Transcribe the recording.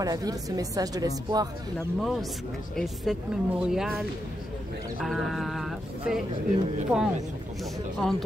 À la ville ce message de l'espoir. La mosquée et cette mémorial a fait une pont entre.